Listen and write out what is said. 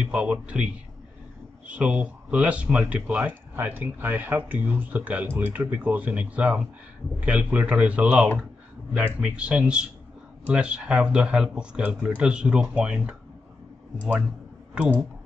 Power 3. So let's multiply. I think I have to use the calculator because in exam calculator is allowed. That makes sense. Let's have the help of calculator. 0.12.